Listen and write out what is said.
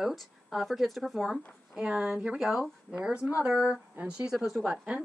for kids to perform. And here we go. There's mother, and she's supposed to what?